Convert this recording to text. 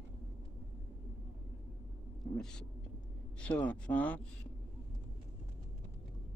Saut en France.